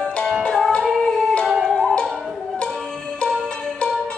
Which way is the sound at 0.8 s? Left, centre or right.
Centre.